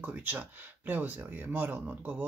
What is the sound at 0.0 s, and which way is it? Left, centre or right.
Speech, right.